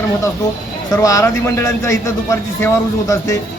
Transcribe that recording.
होत असतो. सर्व आराधी मंडळांचा इथं दुपारची सेवा रोज होत असते.